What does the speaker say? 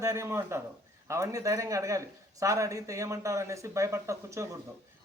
ధైర్యము అంటారు. అవన్నీ ధైర్యంగా అడగాలి. సార్ అడిగితే ఏమంటారు అనేసి భయపడతా కూర్చోకూడదు.